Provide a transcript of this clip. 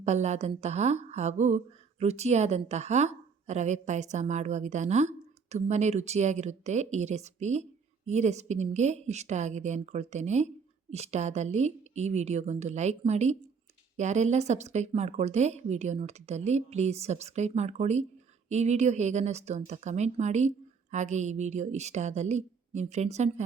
ಸಿಂಪಲ್ಲಾದಂತಹ ಹಾಗೂ ರುಚಿಯಾದಂತಹ ರವೆ ಪಾಯಸ ಮಾಡುವ ವಿಧಾನ ತುಂಬಾ ರುಚಿಯಾಗಿರುತ್ತೆ ಈ ರೆಸಿಪಿ. ಈ ರೆಸಿಪಿ ನಿಮಗೆ ಇಷ್ಟ ಆಗಿದೆ ಅಂದ್ಕೊಳ್ತೇನೆ. ಇಷ್ಟ ಆದಲ್ಲಿ ಈ ವಿಡಿಯೋಗೊಂದು ಲೈಕ್ ಮಾಡಿ. ಯಾರೆಲ್ಲ ಸಬ್ಸ್ಕ್ರೈಬ್ ಮಾಡ್ಕೊಳ್ದೆ ವಿಡಿಯೋ ನೋಡ್ತಿದ್ದಲ್ಲಿ ಪ್ಲೀಸ್ ಸಬ್ಸ್ಕ್ರೈಬ್ ಮಾಡ್ಕೊಳ್ಳಿ. ಈ ವಿಡಿಯೋ ಹೇಗನ್ನಿಸ್ತು ಅಂತ ಕಮೆಂಟ್ ಮಾಡಿ. ಹಾಗೆ ಈ ವಿಡಿಯೋ ಇಷ್ಟ ಆದಲ್ಲಿ ನಿಮ್ಮ ಫ್ರೆಂಡ್ಸ್ ಆ್ಯಂಡ್